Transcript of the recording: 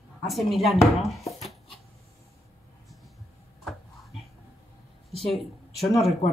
Hace mil años, ¿no? Dice, yo no recuerdo.